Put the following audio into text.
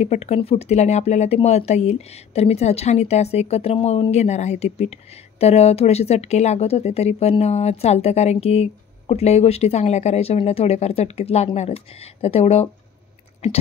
पटकन फुटतील आणि आपल्याला ते मळता येईल. तर मी छान इथं असं एकत्र मळून घेणार आहे ते पीठ. तर थोडेसे चटके लागत होते तरी पण चालतं, कारण की कुठल्याही गोष्टी चांगल्या करायच्या म्हटलं थोडेफार चटकेच लागणारच. तर तेवढं.